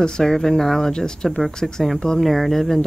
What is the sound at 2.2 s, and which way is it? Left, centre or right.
Speech, centre.